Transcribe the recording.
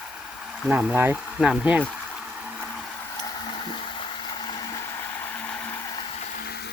น้ำไหลน้ำแห้ง